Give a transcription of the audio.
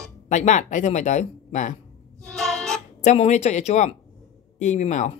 ដាច់បាត់ហើយធ្វើម៉េចទៅបាទអញ្ចឹងបងប្អូនចុចឲ្យជាប់ទាញវាមក។